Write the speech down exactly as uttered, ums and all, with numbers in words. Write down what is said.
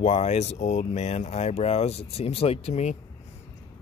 Wise old man eyebrows, it seems like to me.